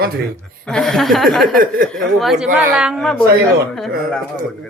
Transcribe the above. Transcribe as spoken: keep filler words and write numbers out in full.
มันถือ ว่าสิมาลางมาบน ใส่โหลด สิมาลางมาบน